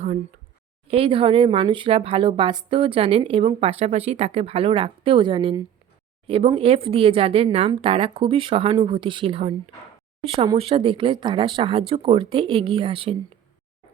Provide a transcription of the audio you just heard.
হন। এই ধরনের মানুষরা ভালোবাসতেও জানেন এবং পাশাপাশি তাকে ভালো রাখতেও জানেন। এবং এফ দিয়ে যাদের নাম, তারা খুবই সহানুভূতিশীল হন। সমস্যা দেখলে তারা সাহায্য করতে এগিয়ে আসেন।